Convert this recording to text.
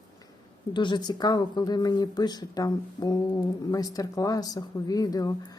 Дуже цікаво, коли мені пишуть там у майстер-класах, у відео.